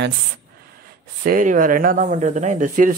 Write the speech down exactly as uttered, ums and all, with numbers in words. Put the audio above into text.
சரி, வேறு என்ன தான் பண்ணுறதுன்னா இந்த சீரிஸ்.